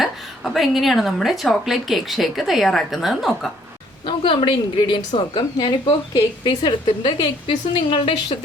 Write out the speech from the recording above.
അപ്പോൾ എങ്ങനെയാണ് നമ്മുടെ chocolate cake shake തയ്യാറാക്കുന്നത് നോക്കാം. നമുക്ക് നമ്മുടെ ഇൻഗ്രീഡിയൻസ് നോക്കാം. ഞാനിപ്പോൾ കേക്ക് പീസ് എടുത്തിട്ടുണ്ട്. കേക്ക് പീസ് നിങ്ങളുടെ ഇഷ്ടത്തിന്.